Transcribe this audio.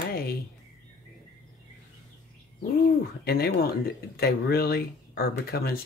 Hey. Ooh, and they really are becoming